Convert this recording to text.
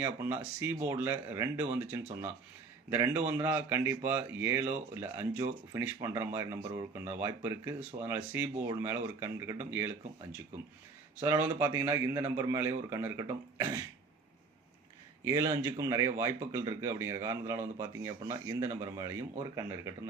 அப்படின்னா சி போர்டில் 2 வந்துச்சுன்னு சொன்னால் இந்த 2 வந்துன்னா கண்டிப்பாக 7ஓ இல்லை 5ஓ ஃபினிஷ் பண்ணுற மாதிரி நம்பர் இருக்கிற வாய்ப்பு இருக்குது. ஸோ அதனால் சி போர்டு மேலே ஒரு கண் இருக்கட்டும், 7க்கும் 5க்கும். ஸோ அதனால் வந்து பார்த்தீங்கன்னா இந்த நம்பர் மேலேயும் ஒரு கண் இருக்கட்டும். 7 5க்கும் நிறைய வாய்ப்புகள் இருக்குது. அப்படிங்கிற காரணத்தினால வந்து பார்த்தீங்க அப்படின்னா இந்த நம்பர் மேலேயும் ஒரு கண் இருக்கட்டும்.